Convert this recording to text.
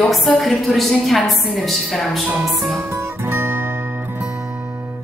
Yoksa kriptolojinin kendisinin de mi şifrelenmiş olması mı?